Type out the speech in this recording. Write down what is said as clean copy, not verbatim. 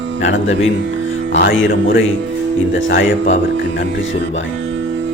நடந்தபின் 1000 முறை இந்த சாயப்பாவிற்கு நன்றி சொல்வாய்.